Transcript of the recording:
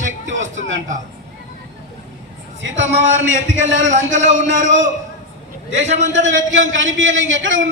శక్తి వస్తుందంట. సీతమ్మ వారిని ఎత్తుకెళ్లారు, లంకలో ఉన్నారు, దేశమంతటా వెతికాం కనిపించలే, ఇంకెక్కడ?